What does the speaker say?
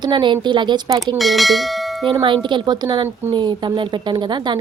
ఏంటి, luggage packing ఏంటి, నేను మా ఇంటికి వెళ్ళిపోతున్నానని తమ్నైల్ పెట్టాను కదా, దానికి.